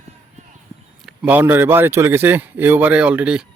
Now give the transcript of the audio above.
Boundary বাইরে চলে গেছে। এই ওভারে অলরেডি।